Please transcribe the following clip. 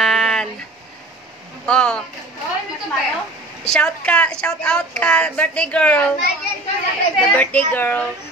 Oh. Shout out ka, birthday girl. The birthday girl.